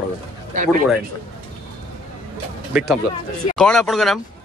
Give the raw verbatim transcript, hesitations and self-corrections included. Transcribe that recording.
ବହୁତ ବଢ଼ିଆ ଜିନିଷ। Big Thums up. କ'ଣ ଆପଣଙ୍କ ନାମ?